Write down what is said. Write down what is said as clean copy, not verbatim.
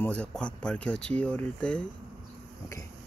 못에 콱 박혔지 어릴 때. 오케이.